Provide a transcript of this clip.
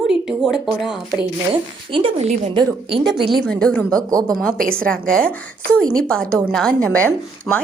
மூடிட்டு ஓட போகிறா அப்படின்னு இந்த வில்லி வந்து ரொம்ப கோபமாக பேசுகிறாங்க. ஸோ இனி பார்த்தோன்னா நம்ம.